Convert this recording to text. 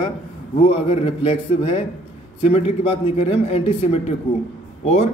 वो अगर रिफ्लेक्सिव है, सिमेट्रिक की बात नहीं कर रहे हम, एंटी सिमेट्रिक हो और।